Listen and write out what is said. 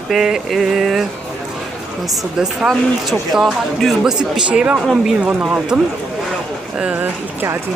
Ve nasıl desem, çok daha düz basit bir şey, ben 10.000 won aldım. İlk geldiğim.